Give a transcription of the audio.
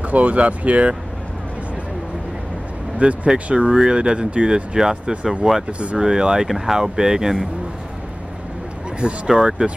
Close up here. This picture really doesn't do this justice of what this is really like and how big and historic this